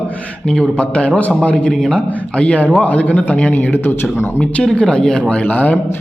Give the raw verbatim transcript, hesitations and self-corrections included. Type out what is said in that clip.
நீங்கள் ஒரு பத்தாயிரரூவா சம்பாதிக்கிறீங்கன்னா ஐயாயிரரூவா அதுக்குன்னு தனியாக நீங்கள் எடுத்து வச்சுருக்கணும். மிச்சம் இருக்கிற ஐயாயிரம் ரூபாயில்.